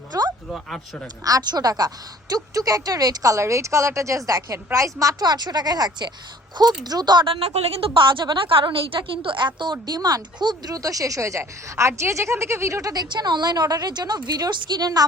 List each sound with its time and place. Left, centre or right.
0.1 s a sound: right
1.2 s a woman's voice: right
7.9 s a woman's voice: right
9.8 s speech: right
12.9 s a woman's voice: right